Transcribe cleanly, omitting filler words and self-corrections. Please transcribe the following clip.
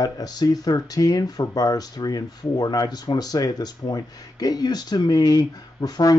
A C13 for bars 3 and 4. Now I just want to say at this point, get used to me referring